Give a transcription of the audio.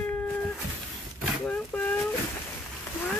Woo, woo.